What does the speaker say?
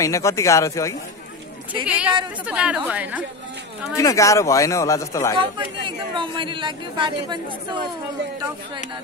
हिँड्न कति गाह्रो थियो अघि? ठिकै, त्यस्तो गाह्रो भएन। किन गाह्रो भएन होला जस्तो लाग्यो? पनि एकदम रमाइलो लाग्यो, बाटो पनि त्यस्तो टफ रहेन।